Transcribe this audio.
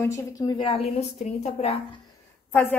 Eu tive que me virar ali nos 30 pra fazer.